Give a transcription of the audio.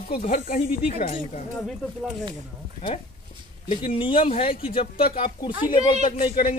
आपको घर कहीं भी दिख रहा है इनका? अभी तो फिलहाल नहीं बना है? लेकिन नियम है कि जब तक आप कुर्सी लेवल तक नहीं करेंगे।